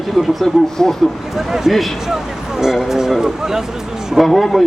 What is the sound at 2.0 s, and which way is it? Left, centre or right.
Speech, centre.